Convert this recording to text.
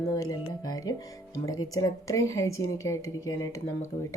എന്നതിലല്ല കാര്യം. നമ്മുടെ കിച്ചൺ എത്രയും ഹൈജീനിക്കായിട്ടിരിക്കാനായിട്ട് നമുക്ക്.